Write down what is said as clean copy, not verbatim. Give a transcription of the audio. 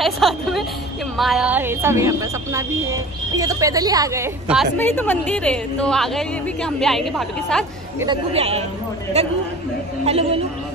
साथ में ये माया है, सब यहाँ पर सपना भी है। ये तो पैदल ही आ गए, पास में ही तो मंदिर है, तो आ गए ये भी कि हम भी आएंगे भाभी के साथ। ये डग्गू भी आए हैं, डग्गू हेलो बोलो।